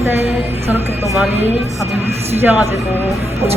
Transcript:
네, 저렇게 또 많이 주셔가지고.